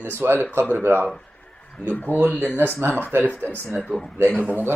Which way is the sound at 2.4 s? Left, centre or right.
Right.